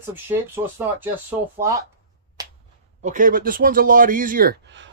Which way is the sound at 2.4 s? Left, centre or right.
Centre.